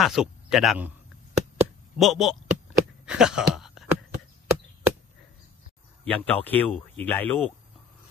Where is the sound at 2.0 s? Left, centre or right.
Centre.